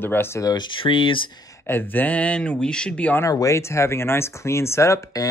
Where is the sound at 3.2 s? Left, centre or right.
Left.